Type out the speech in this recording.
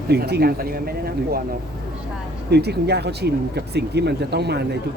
หรือจริง ตอนนี้มันไม่ได้น่ากลัวเนาะ ใช่ หรือที่คุณย่าเขาชินกับสิ่งที่มันจะต้องมาในทุก